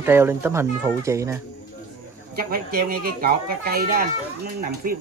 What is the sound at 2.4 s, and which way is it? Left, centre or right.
A child's voice, right.